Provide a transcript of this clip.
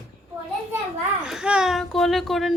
পড়ে যাবা? হ্যাঁ, কোলে করে।